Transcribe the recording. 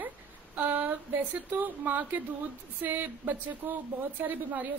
वैसे तो माँ के दूध से बच्चे को बहुत सारी बीमारियों।